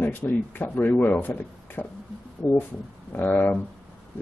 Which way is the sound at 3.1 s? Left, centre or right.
Left.